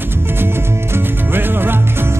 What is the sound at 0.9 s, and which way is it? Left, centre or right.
Music, right.